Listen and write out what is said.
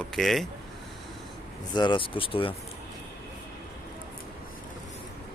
Окей. Зараз куштую.